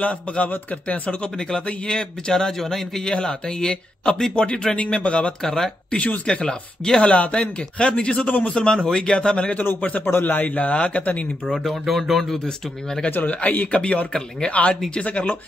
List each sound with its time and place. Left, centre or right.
0.0 s speech: left
1.2 s a man's voice: left
5.4 s a man's voice: centre
7.1 s speech: left
8.3 s speech: left
8.5 s speech: left
9.8 s a man's voice: left
10.0 s a man's voice: left
10.7 s speech: left
11.5 s speech: centre
12.4 s a man's voice: centre
13.2 s speech: left
14.5 s speech: left